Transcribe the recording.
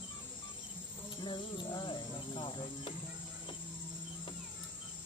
នៅឯ